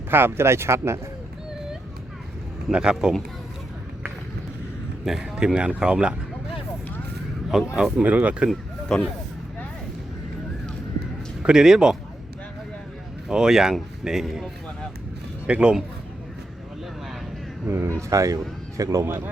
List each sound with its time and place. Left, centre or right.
0.1 s speech: right
2.7 s speech: centre
5.0 s speech: centre
7.5 s speech: centre
8.9 s speech: centre
11.4 s speech: centre
13.2 s speech: centre
17.7 s speech: right
18.1 s speech: right
19.0 s speech: right